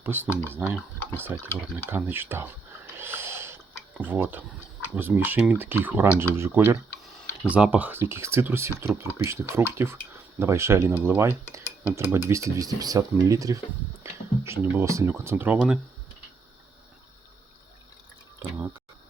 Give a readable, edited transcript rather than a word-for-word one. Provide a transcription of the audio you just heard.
Написано, не знаю. На сайті виробника не читав. Вот. Розмішуємо, він такий оранжевий вже колір. Запах яких цитрусів, тропічних фруктів. Давай ще, Аліна, вливай. Нам треба 200-250 мл, щоб не було сильно концентроване. Так.